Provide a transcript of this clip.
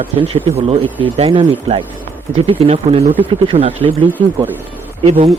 পাচ্ছেন সেটি হলো একটি ডাইনামিক লাইট, যেটি কিনা ফোনে নোটিফিকেশন আসলে ব্লিঙ্কিং করে। এবং